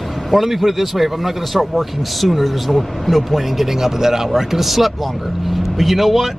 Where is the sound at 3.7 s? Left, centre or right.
Centre.